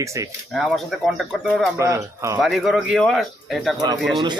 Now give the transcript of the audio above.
হ্যাঁ, আমার সাথে কন্ট্যাক্ট করতে পারবো, আমরা বাড়ি ঘরে গিয়েও এটা করে দিয়ে আসি।